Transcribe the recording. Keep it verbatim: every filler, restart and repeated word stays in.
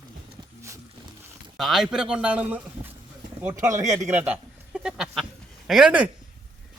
സായിപ്പിനെ കൊണ്ടാണെന്ന് ബോട്ട് വളരെ കയറ്റിക്കണേട്ടാ. എങ്ങനെയുണ്ട്?